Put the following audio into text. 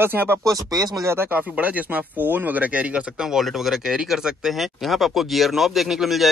बस यहाँ पे आपको स्पेस मिल जाता है काफी बड़ा, जिसमें आप फोन वगैरह कैरी कर सकते हैं, वॉलेट वगैरह कैरी कर सकते हैं। यहाँ पे आपको गियर नॉब देखने के लिए मिल जाएगा।